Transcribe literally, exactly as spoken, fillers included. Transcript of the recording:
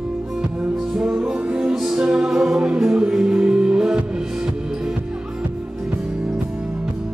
Focused on the real.